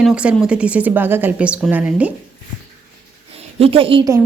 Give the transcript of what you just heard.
నేను ఒకసారి మూత తీసేసి బాగా కలిపేసుకున్నానండి. ఇక ఈ టైం.